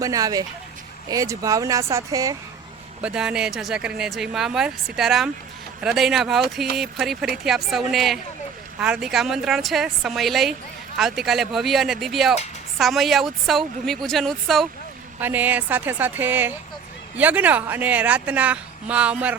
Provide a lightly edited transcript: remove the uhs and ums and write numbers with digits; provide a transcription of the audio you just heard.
બનાવે એ જ ભાવના સાથે બધાને ઝાઝા કરીને જય મા અમર, સીતારામ. હૃદયના ભાવથી ફરી ફરીથી આપ સૌને હાર્દિક આમંત્રણ છે. સમય લઈ આવતીકાલે ભવ્ય અને દિવ્ય સામૈયા ઉત્સવ, ભૂમિપૂજન ઉત્સવ અને સાથે સાથે યજ્ઞ અને રાતના મા અમર.